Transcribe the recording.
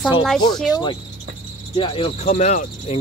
Sunlight shield? Like, yeah, it'll come out and